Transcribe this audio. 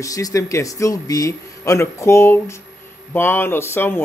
System can still be on a cold barn or somewhere.